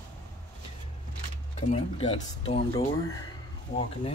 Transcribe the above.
Coming up, we got storm door, walking in.